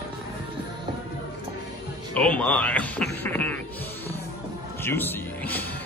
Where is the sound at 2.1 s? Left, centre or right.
Centre.